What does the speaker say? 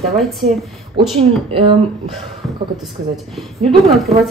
Давайте очень, как это сказать, неудобно открывать.